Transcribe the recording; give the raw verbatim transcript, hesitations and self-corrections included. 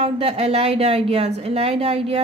The allied ideas. Allied ideas.